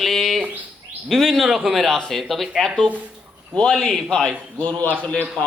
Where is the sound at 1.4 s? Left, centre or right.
Centre.